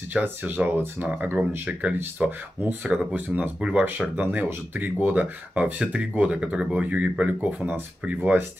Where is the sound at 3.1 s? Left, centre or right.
Right.